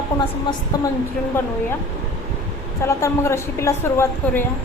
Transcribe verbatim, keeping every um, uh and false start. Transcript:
आपण असं मस्त मंचुरियन बनवूया. चला तर मग रेसिपीला सुरुवात करूया.